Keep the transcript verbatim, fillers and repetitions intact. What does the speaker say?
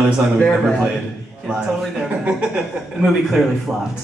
Another song that we've never Their bad. played live. Yeah, totally their bad. The movie clearly flopped.